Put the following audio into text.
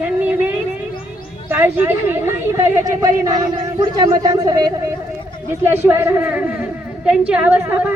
यांनी वेळीच काळजी घ्यावी, नाही तर ह्याचे परिणाम पुढच्या मतदान सभेत दिसल्याशिवाय राहणार नाही. त्यांची अवस्था.